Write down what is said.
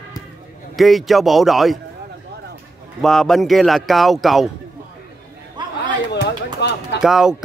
Kỳ cho bộ đội. Và bên kia là Cao Cầu. Cao.